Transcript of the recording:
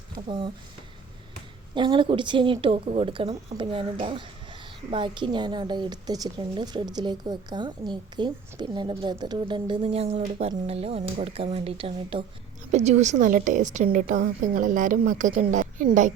അപ്പോൾ ഞങ്ങൾ കുടിച്ച് കഴിഞ്ഞിട്ട് ഓക്ക് കൊടുക്കണം. അപ്പോൾ ഞാനിതാ ബാക്കി ഞാനവിടെ എടുത്ത് വെച്ചിട്ടുണ്ട്, ഫ്രിഡ്ജിലേക്ക് വെക്കാം. എനിക്ക് പിന്നെ എന്റെ ബ്രദർ ഇവിടെ ഉണ്ടെന്ന് ഞങ്ങളോട് പറഞ്ഞല്ലോ, അവനും കൊടുക്കാൻ വേണ്ടിയിട്ടാണ് കേട്ടോ. അപ്പോൾ ജ്യൂസ് നല്ല ടേസ്റ്റ് ഉണ്ട് കേട്ടോ. അപ്പോൾ നിങ്ങളെല്ലാവരും മക്കൾക്ക് ഉണ്ടാക്കി.